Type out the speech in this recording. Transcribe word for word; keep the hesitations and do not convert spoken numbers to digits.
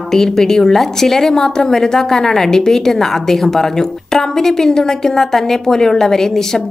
പാർട്ടിയിൽ പിടിയുള്ള ചിലരെ മാത്രം വലുതാക്കാനാണ് ഡിബേറ്റ് എന്ന് അദ്ദേഹം പറഞ്ഞു. ട്രംപിനെ പിന്തുണയ്ക്കുന്ന തന്നെ പോലെയുള്ളവരെ നിശബ്ദ.